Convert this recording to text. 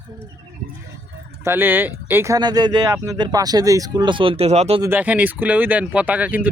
তাহলে এইখানে যে আপনাদের পাশে যে স্কুলটা চলতেছে, অথচ দেখেন স্কুলে ওই দেন পতাকা কিন্তু।